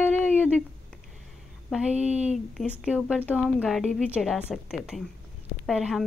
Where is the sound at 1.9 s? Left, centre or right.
Right.